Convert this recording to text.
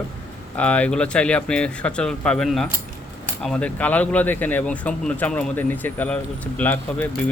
এগুলো চাইলে আপনি সচরাচর পাবেন না। আমাদের কালারগুলো দেখেন এবং সম্পূর্ণ চামড়ার মধ্যে নিচে কালার হচ্ছে ব্ল্যাক হবে। বিভিন্ন।